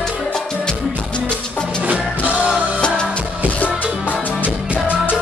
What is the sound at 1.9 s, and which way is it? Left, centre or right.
Music, right.